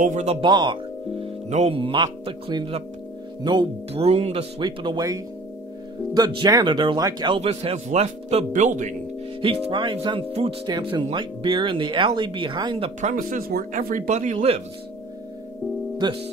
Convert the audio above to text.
Over the bar. No mop to clean it up, no broom to sweep it away. The janitor, like Elvis, has left the building. He thrives on food stamps and light beer in the alley behind the premises where everybody lives. This